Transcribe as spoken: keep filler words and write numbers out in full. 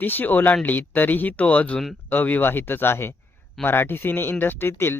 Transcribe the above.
तिशी ओलांडली तरीही तो अजून अविवाहितच आहे. मराठी सिने इंडस्ट्रीतील.